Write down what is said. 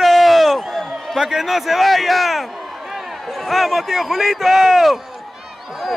¡Para que no se vaya! ¡Vamos, tío Julito!